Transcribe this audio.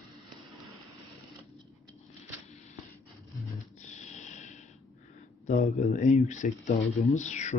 Evet. Dalga, en yüksek dalgamız şu.